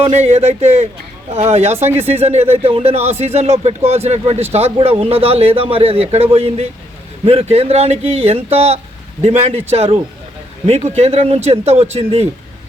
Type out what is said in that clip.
ఏదైతే యాసంగి సీజన్ ఏదైతే ఉండేనో ఆ సీజన్లో పెట్టుకోవాల్సినటువంటి స్టాక్ కూడా ఉన్నదా లేదా, మరి అది ఎక్కడ పోయింది? మీరు కేంద్రానికి ఎంత డిమాండ్ ఇచ్చారు? మీకు కేంద్రం నుంచి ఎంత వచ్చింది?